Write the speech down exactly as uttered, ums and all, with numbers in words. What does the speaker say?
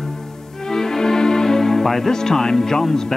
By this time, John's